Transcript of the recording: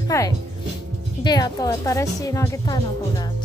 はい。で、あと新しいのギターの方が。